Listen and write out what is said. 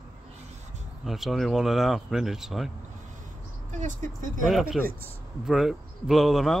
That's only 1.5 minutes, like. I just keep videoing We have to blow them out.